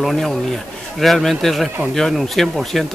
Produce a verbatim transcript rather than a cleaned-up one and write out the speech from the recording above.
Colonia Unida. Realmente respondió en un cien por ciento.